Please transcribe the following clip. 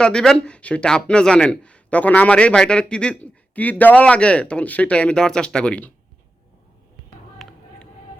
দিবেন সেটা আপনি জানেন। তখন আমার এই ভাইটার কী দেওয়া লাগে তখন সেটাই আমি দেওয়ার চেষ্টা করি।